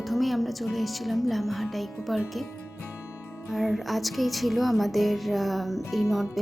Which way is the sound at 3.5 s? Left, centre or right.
Centre.